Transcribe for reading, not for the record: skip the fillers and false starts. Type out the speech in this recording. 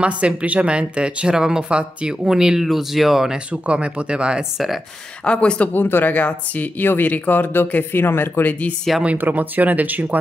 Ma semplicemente ci eravamo fatti un'illusione su come poteva essere. A questo punto, ragazzi, io vi ricordo che fino a mercoledì siamo in promozione del 50.